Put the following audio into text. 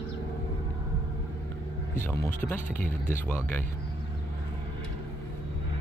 He's almost domesticated, this wild guy.